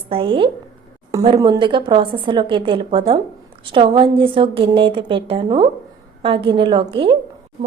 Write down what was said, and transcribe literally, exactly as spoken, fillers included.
వస్తాయి. మరి ముందుగా ప్రాసెస్లోకి అయితే వెళ్ళిపోదాం. స్టవ్ ఆన్ చేసి ఒక గిన్నె అయితే పెట్టాను. ఆ గిన్నెలోకి.